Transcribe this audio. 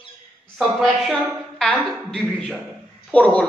subtraction and division, 4 whole.